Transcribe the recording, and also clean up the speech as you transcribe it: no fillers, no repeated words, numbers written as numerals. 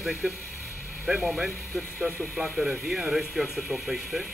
Decât pe moment cât stă sub flacără vie, în rest el se topește.